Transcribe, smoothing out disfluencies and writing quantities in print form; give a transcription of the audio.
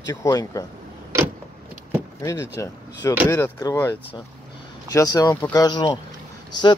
Тихонько. Видите? Все, дверь открывается. Сейчас я вам покажу. С